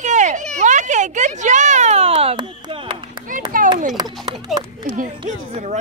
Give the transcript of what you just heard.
It. Block it. Good job. Good goalie. He's just in the right.